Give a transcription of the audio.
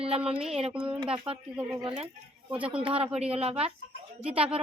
বললাম আমি এরকম ব্যাপার, কী করবো বলেন? ও যখন ধরা পড়ে গেল আবার, দিয়ে তারপর।